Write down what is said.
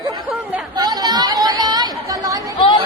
ครึ่งเนี่ย โอนเลย โอนเลย โอน